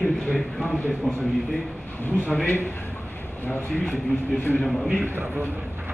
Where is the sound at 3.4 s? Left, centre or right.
Left.